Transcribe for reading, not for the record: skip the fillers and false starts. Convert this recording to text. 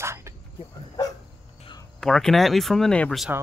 Barking at me from the neighbor's house.